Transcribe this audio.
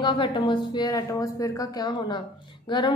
Of atmosphere, atmosphere का क्या होना, गर्म।